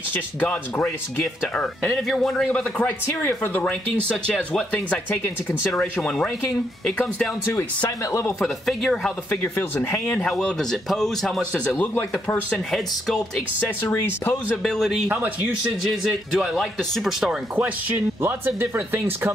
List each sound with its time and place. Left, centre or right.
0.1 s speech: left
4.6 s speech: centre
8.4 s speech: centre
9.4 s speech: left; by 11.6 s centre
11.6 s speech: centre
14.6 s speech: centre
15.0 s speech: right
15.9 s speech: centre
18.2 s speech: right